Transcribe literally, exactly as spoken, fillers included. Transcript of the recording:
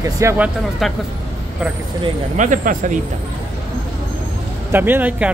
Que sí aguantan los tacos para que se vengan, más de pasadita. También hay carne.